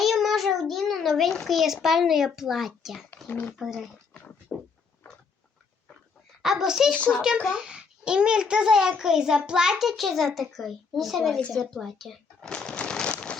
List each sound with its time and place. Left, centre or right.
0.0 s child singing: centre
1.5 s a child's voice: centre
3.2 s speech: left
3.6 s a child's voice: centre
4.5 s a sound: centre
6.4 s a child's voice: centre
12.5 s shuffling cards: centre